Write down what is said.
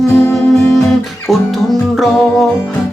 อดทนรอ